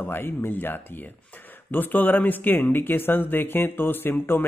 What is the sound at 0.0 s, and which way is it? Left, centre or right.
Speech, left.